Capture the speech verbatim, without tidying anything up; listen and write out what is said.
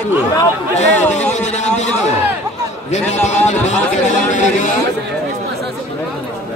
जिंदाबाद।